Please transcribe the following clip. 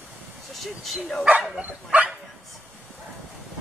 So she knows to look at my hands.